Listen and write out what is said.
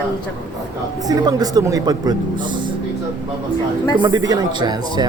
Sino pang gusto mong ipag-produce? Kung mabibigyan ng chance, syempre.